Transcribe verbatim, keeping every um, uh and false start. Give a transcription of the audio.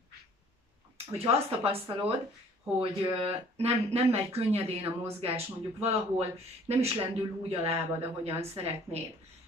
Hogyha azt tapasztalod, hogy nem, nem megy könnyedén a mozgás, mondjuk valahol nem is lendül úgy a lábad, ahogyan szeretnéd.